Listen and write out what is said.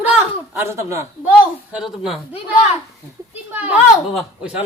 আর যেতাম না। বউ। আর যেতাম না। দুইবার, তিনবার। বউ। বাবা ওই।